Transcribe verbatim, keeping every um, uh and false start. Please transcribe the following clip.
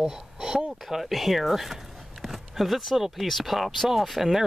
Hole cut here. This little piece pops off and there's